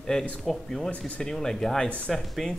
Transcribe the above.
escorpiões que seriam legais, serpentes.